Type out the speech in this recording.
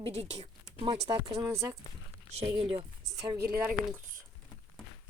Bir iki maç daha kazanırsak şey geliyor. Sevgililer Günü kutusu.